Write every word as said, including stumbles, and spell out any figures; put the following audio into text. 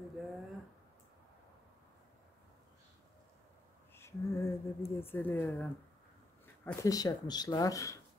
Şöyle, şöyle bir gezelim. Ateş yakmışlar.